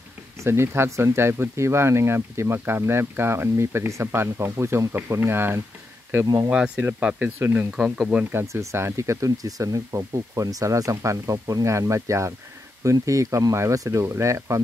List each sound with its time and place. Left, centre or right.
0.4 s speech: right
6.5 s speech: centre
7.2 s speech: right
7.7 s speech: centre
8.3 s speech: right